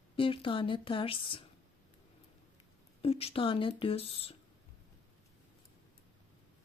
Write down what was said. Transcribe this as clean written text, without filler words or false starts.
Bir tane ters, 3 tane düz.